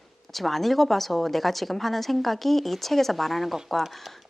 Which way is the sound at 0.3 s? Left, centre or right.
Centre.